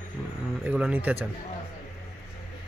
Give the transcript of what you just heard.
এগুলো নিতে চান।